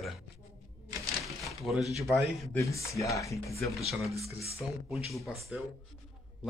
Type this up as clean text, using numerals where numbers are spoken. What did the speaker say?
Agora a gente vai deliciar. Quem quiser, vou deixar na descrição. Point do Pastel.